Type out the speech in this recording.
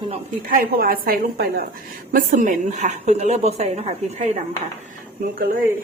พี่น้องพริกไทยเพราะว่าใส่ลงไปแล้วมันสเหม็นค่ะเพิ่นก็เลยบ่ใส่เนาะค่ะพริกไทยดำค่ะหนูก็เลย